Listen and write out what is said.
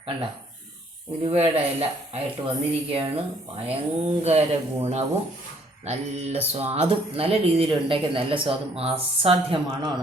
കണ്ട, ഉലുവയുടെ ഇല ആയിട്ട് വന്നിരിക്കുകയാണ്. ഭയങ്കര ഗുണവും നല്ല സ്വാദും, നല്ല രീതിയിൽ ഉണ്ടാക്കിയ നല്ല സ്വാദും അസാധ്യമാണ്.